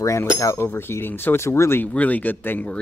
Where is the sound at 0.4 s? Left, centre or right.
Left.